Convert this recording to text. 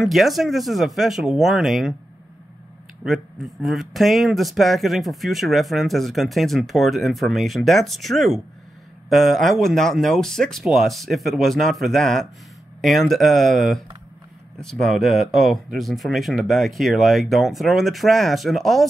I'm guessing this is official warning. Retain this packaging for future reference as it contains important information. That's true. I would not know 6 Plus if it was not for that. And, that's about it. Oh, there's information in the back here, like, don't throw in the trash. And